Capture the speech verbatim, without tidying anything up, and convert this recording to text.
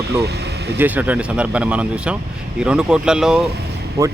కోట్లు ఇది చేసినటువంటి సందర్భాన్ని మనం చూసాం. ఈ రెండు కోట్లలో.